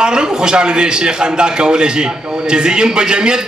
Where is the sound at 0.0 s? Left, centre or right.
Centre.